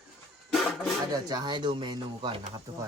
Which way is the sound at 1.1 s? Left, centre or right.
Centre.